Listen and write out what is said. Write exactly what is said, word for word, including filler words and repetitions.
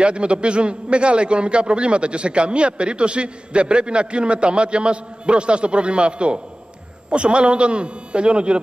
Αντιμετωπίζουν μεγάλα οικονομικά προβλήματα και σε καμία περίπτωση δεν πρέπει να κλείνουμε τα μάτια μας μπροστά στο πρόβλημα αυτό. Πόσο μάλλον όταν, τελειώνω κύριε.